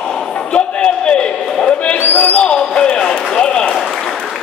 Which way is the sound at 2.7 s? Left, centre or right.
Centre.